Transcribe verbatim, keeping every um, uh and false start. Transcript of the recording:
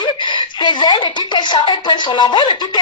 C'est elle et puis elle prenne son envol et puis.